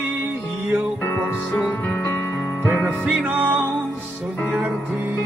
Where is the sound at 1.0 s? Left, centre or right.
Left.